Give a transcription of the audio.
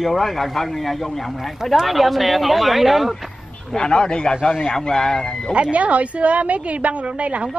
Vô đó gần hơn nhà vô nhà ông này. Hồi đó giờ mình đi đó vòng lên. Nhà nó đi gần hơn nhà ông là thằng Vũ. Em nhớ hồi xưa mấy cái băng rồi đây là không có.